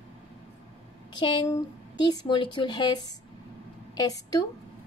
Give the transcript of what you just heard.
Can this molecule has S2?